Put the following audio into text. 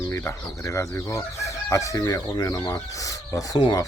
그래가지고 아침에 오면은 막 숭어가.